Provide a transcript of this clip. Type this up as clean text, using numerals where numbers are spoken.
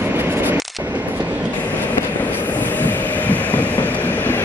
(no speech)